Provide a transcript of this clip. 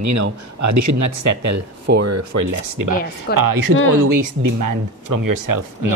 They should not settle for less, di ba? Yes, correct. You should always demand from yourself, no?